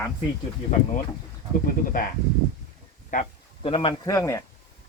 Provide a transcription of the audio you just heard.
3-4 จุดอยู่ฝั่งโน้นลูกปืนตุ๊กตา ครับตัวน้ำมันเครื่องเนี่ย